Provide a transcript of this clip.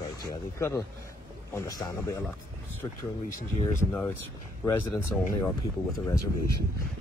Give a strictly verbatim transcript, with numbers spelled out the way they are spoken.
Right, yeah, they've got to understandably a lot stricter in recent years, and now it's residents only or people with a reservation.